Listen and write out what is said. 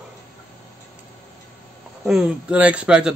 Did I expect that